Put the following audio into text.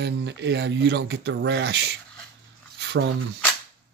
you don't get the rash from.